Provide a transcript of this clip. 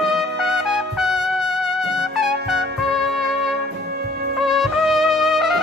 (no speech)